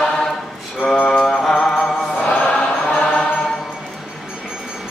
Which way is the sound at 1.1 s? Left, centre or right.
Centre.